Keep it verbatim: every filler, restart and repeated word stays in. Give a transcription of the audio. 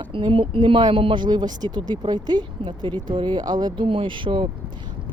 Не, м- не маємо можливості туди пройти на територію, але думаю, що.